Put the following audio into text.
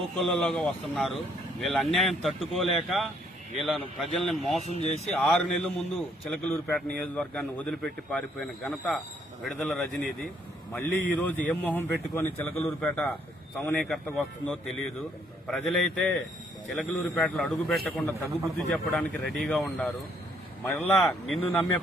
కోకొల్లలుగా వస్తున్నారు. వీళ్ళ అన్యాయం తట్టుకోలేక వీళ్ళను ప్రజల్ని మోసం చేసి 6 నెలల ముందు చిలకలూరుపేట నియోజకవర్గాన్ని వదిలిపెట్టి పారిపోయిన ఘనత విడదల రజనీది. మళ్లీ ఈ రోజు ఏం మొహం పెట్టుకుని చిలకలూరుపేట సమన్వయకర్తగా వస్తుందో తెలియదు. ప్రజలైతే చిలకలూరుపేటలో అడుగు పెట్టకుండా తగుబుద్ధి చెప్పడానికి రెడీగా ఉన్నారు. మరలా నిన్ను నమ్మే.